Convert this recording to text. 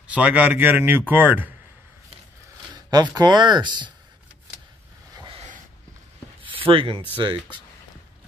So I got to get a new cord. Of course. Friggin' sakes.